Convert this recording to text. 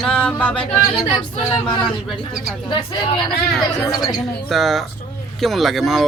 না, বাবা একটা বিয়ে করছে, মা নানির বাড়িতে থাকে। তা কেমন লাগে মা?